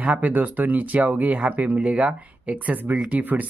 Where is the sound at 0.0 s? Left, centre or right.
Right.